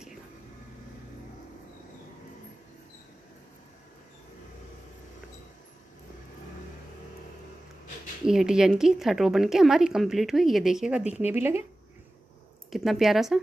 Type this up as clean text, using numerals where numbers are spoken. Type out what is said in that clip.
ये डिजाइन की third row बन के हमारी कंप्लीट हुई। ये देखिएगा दिखने भी लगे कितना प्यारा सा।